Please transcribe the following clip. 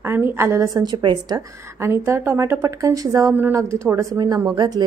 आणि आलं लसूणची पेस्ट. आणि तर टोमॅटो पटकन शिजावा म्हणून अगदी थोडंसं मी नमक घातले.